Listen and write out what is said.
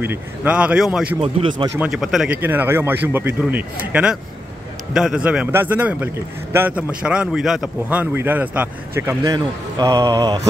ویلي، نو هغه یو ماشوم او 12 ماشومان چې په تله کې کښېني، هغه یو ماشوم به پرې دروني که نه. دا ته زه وایم، دا زه نه وایم، بلکې دا ته مشران وایي، دا ته پوهان وایي، دا ستا چې کوم دی نو.